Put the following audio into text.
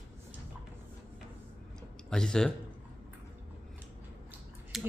맛있어요?